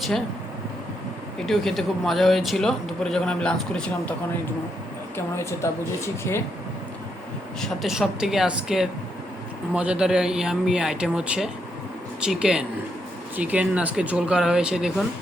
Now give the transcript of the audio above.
এটিও খেতে খুব মজা হয়েছিল। দুপুরে যখন আমি লাঞ্চ করেছিলাম তখন কেমন হয়েছে তা বুঝেছি খেয়ে। সাথে সব থেকে আজকের মজাদার ইয়াম্মি আইটেম হচ্ছে চিকেন। চিকেন আজকে ঝোল করা হয়েছে, দেখুন।